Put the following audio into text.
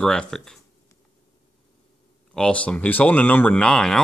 Graphic. Awesome. He's holding a number 9. I